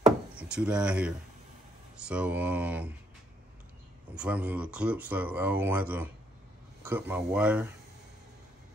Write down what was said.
And two down here. So I'm finding some little clips so I won't have to cut my wire.